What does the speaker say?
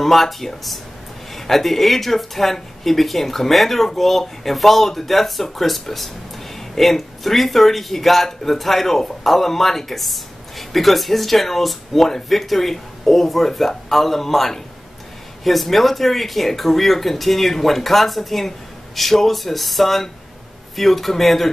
Sarmatians. At the age of 10, he became commander of Gaul and followed the deaths of Crispus. In 330, he got the title of Alemannicus because his generals won a victory over the Alemanni. His military career continued when Constantine chose his son, field commander